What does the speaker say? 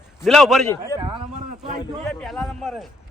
દિલા ઉપર છે. પહેલા નંબર.